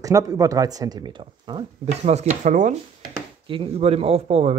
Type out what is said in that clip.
Knapp über 3 cm. Ein bisschen was geht verloren gegenüber dem Aufbau, weil